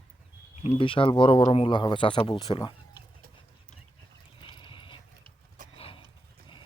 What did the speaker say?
বিশাল বড় বড় মূলা হবে চাচা বলছিল।